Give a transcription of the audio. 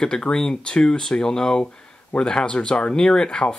Get the green too, so you'll know where the hazards are near it, how